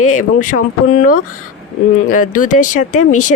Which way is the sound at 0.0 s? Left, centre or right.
Left.